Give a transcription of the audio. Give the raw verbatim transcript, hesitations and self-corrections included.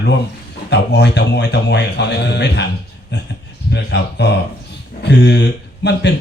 ร่วมเต่างอยเต่างอยเต่างอยกับเขาเนี่ยคือไม่ทัน นะครับ ก็ คือมันเป็น